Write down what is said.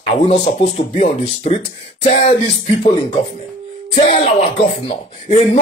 Are we not supposed to be on the street? Tell these people in government. Tell our governor. Enough.